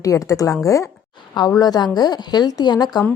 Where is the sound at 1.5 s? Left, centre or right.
Left.